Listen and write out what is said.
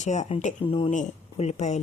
అంటే నూనె, ఉల్లిపాయలు.